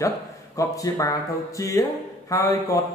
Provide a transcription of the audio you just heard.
ចិត្តគាត់ព្យាបាលទៅជាហើយគាត់។